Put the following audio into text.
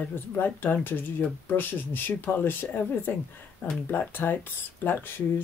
It was right down to your brushes and shoe polish, everything, and black tights, black shoes.